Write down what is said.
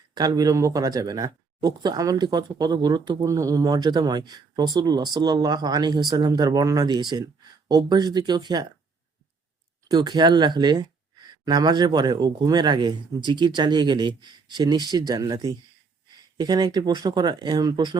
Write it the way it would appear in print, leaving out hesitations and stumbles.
কাল বিলম্ব করা যাবে না। উক্ত আমলটি কত কত গুরুত্বপূর্ণ ও মর্যাদাময় রাসূলুল্লাহ সাল্লাল্লাহু আলাইহি ওয়াসাল্লাম তার বর্ণনা দিয়েছেন। অভ্যাস যদি কেউ খেয়াল রাখলে, নামাজের পরে ও ঘুমের আগে জিকির চালিয়ে গেলে সে নিশ্চিত জান্নাতি। এখানে একটি প্রশ্ন।